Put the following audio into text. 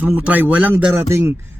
Mong try, walang darating.